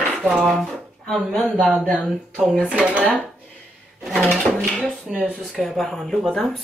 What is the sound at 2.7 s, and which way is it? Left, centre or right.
Speech, right.